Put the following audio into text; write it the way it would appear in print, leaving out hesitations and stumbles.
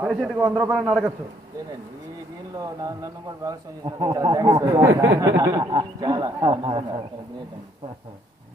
పేషెంట్కి 100 రూపాయలు అడగచ్చు. లేదండి, ఈ దీనిలో నన్ను కూడా భాగస్వామ్యం చేసినందుకు చాలా thanks. చాలా నిజంగా చాలా గ్రేట్ అండి.